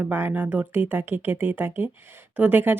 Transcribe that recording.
বায়না ধরতেই থাকে, খেতেই থাকে। তো দেখা।